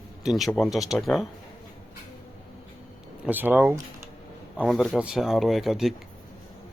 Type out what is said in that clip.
350 টাকা। এছাড়াও আমাদের কাছে আরও একাধিক।